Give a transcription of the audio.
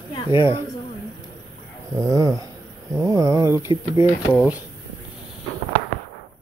Yeah. Yeah, froze on. Oh. Oh, well, it'll keep the beer cold.